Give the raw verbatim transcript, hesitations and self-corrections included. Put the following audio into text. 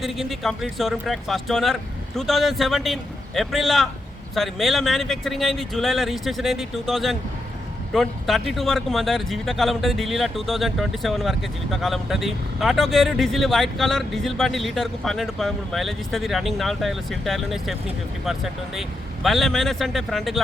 తిరిగింది. Complete showroom track, first owner. Two thousand seventeen ఏప్రిల్లో, sorry, మేలో మ్యానుఫ్యాక్చరింగ్ అయింది, జూలైలో రిజిస్ట్రేషన్ అయింది. Two thousand twenty thirty two వరకు మన దగ్గర జీవితకాలం ఉంటుంది. ఢిల్లీలో two thousand twenty seven వరకే జీవితకాలం ఉంటుంది. Auto gear, diesel, white colour, diesel బండి. లీటర్కు పన్నెండు పదమూడు మైలేజ్ ఇస్తుంది. రన్నింగ్ నాలుగు టైర్లు సీల్ టైర్లు ఉన్నాయి. Stepney fifty percent ఉంది. బండ్లే మైనస్ అంటే ఫ్రంట్ గ్లాస్.